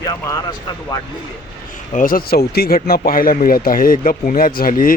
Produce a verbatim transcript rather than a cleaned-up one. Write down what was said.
या महाराष्ट्रात वाढलेली आहे. असं चौथी घटना पाहायला मिळत आहे. एकदा पुण्यात झाली.